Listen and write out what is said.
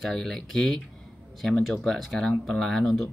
Sekali lagi saya mencoba sekarang perlahan untuk.